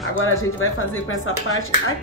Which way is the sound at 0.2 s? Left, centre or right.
Left.